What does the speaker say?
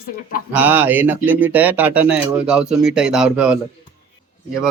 हा, हे नकली मीठ आहे, टाटा नाही हो, गावचं मीठ आहे 10 रुपयावालं. हे बघ.